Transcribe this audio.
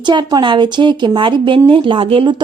વિચાર પણ આવે છે કે મારી બેનને લાગેલું તો.